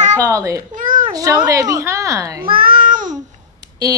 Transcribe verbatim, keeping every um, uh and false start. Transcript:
Call it. No, Show that behind. Mom.